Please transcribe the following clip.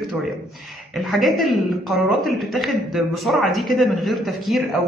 فيكتوريا. الحاجات القرارات اللي بتتاخد بسرعة دي كده من غير تفكير أو.